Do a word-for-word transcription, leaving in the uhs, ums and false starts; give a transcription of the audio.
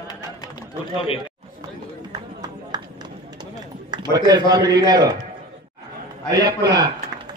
ಮತ್ತೆ ಸ್ವಾಮಿ ಇನ್ಯಾರು? ಅಯ್ಯಪ್ಪನ.